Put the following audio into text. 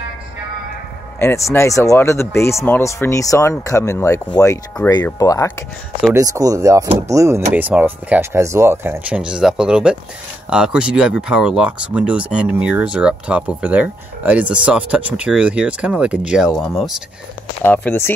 And it's nice, a lot of the base models for Nissan come in like white, gray, or black. So it is cool that they offer the blue in the base model for the Qashqai as well. It kind of changes it up a little bit. Of course, you do have your power locks, windows, and mirrors are up top over there. It is a soft touch material here. It's kind of like a gel almost. For the seat